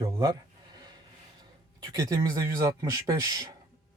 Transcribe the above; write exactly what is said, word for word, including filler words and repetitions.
Yollar. Tüketimimizde yüz altmış beş.